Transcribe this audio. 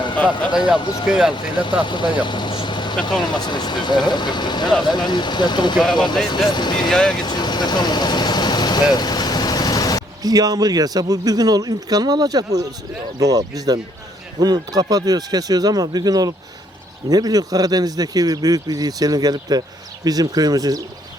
Tahtadan yapılmış, köy halkıyla tahtadan yapılmış. Beton olmasını istiyoruz. Beton köprü. En azından Bir beton köprü olmasını araba değil de bir yaya geçidi beton olmasını istiyoruz. Evet. Bir yağmur gelse bu bir gün intikamını alacak bu doğa bizden. Bunu kapatıyoruz, kesiyoruz ama bir gün olup ne bileyim Karadeniz'deki büyük bir selin gelip de bizim köyümüzü.